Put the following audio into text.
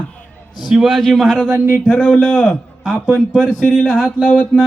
शिवाजी महाराजांनी ठरवलं, आपण परशिरीला हात लावत नाही.